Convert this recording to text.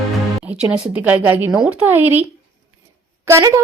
ಹೆಚ್ಚಿನ ಸುದ್ದಿಗಳಿಗಾಗಿ ನೋಡ್ತಾ ಇರಿ ಕನ್ನಡ.